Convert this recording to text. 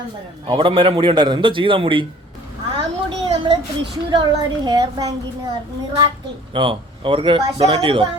അവിടം വരെ മുടി ഉണ്ടായിരുന്നു. എന്തോ ചെയ്താ മുടി? ആ മുടി നമ്മള് തൃശ്ശൂരുള്ള ഒരു ഹെയർ ബാങ്കിന് മിറാക്കിൾ. ആ, അവർക്ക് ഡൊണേറ്റ് ചെയ്തോ?